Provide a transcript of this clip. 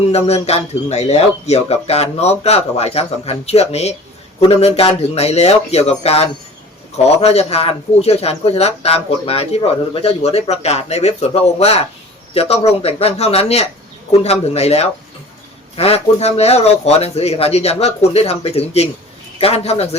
ดำเนินการถึงไหนแล้วเกี่ยวกับการน้อมเกล้าถวายช้างสำคัญเชือกนี้ คุณดำเนินการถึงไหนแล้วเกี่ยวกับการ ขอพระราชทานผู้เชี่ยวชาญโคชลักษณ์ตามกฎหมายที่พระบาทสมเด็จพระเจ้าอยู่หัวได้ประกาศในเว็บส่วนพระองค์ว่า จะต้องพระองค์แต่งตั้งเท่านั้นเนี่ยคุณทำถึงไหนแล้ว หากคุณทำแล้วเราขอหนังสือเอกสารยืนยันว่าคุณได้ทำไปถึงจริง การทำหนังสือ